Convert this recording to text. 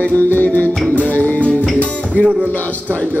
Late into night. You know the last time.